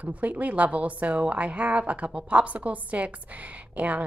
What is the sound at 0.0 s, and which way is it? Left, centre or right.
Speech, right.